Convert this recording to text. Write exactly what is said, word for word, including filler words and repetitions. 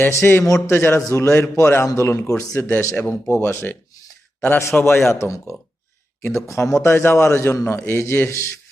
দেশে এই মুহূর্তে যারা জুলাইয়ের পরে আন্দোলন করছে দেশ এবং প্রবাসে, তারা সবাই আতঙ্ক। কিন্তু ক্ষমতায় যাওয়ার জন্য এই যে।